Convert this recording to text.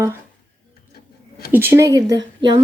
İçine girdi. Yanlış.